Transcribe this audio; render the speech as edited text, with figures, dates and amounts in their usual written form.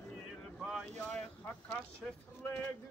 ביי חקשף.